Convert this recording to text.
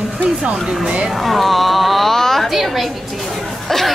Please don't do it. Aww. Dear Baby Jesus.